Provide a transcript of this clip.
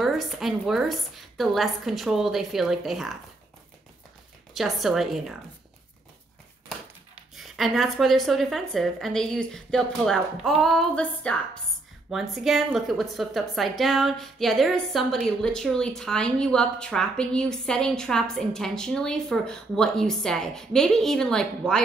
Worse and worse, the less control they feel like they have. Just to let you know. And that's why they're so defensive. And they'll pull out all the stops. Once again, look at what's flipped upside down. Yeah, there is somebody literally tying you up, trapping you, setting traps intentionally for what you say. Maybe even like, why